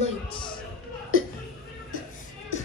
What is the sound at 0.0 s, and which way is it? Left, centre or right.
Music, left.